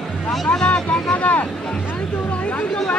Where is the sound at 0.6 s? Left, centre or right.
Left.